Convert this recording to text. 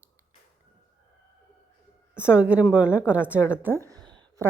സൗകര്യം പോലെ കുറച്ചെടുത്ത്.